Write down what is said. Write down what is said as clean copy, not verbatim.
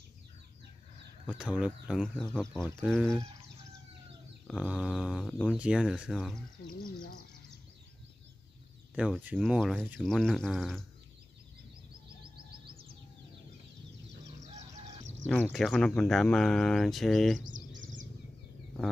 Có thầu lớp lắng có bỏ tư đúng chia được sao? Theo chỉ mua là chỉ mua nữa à. Nhưng khi nó bận đá mà chơi.